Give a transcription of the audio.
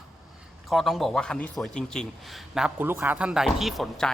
ก็ต้องบอกว่าคันนี้สวยจริง ๆ นะครับ คุณลูกค้าท่านใดที่สนใจ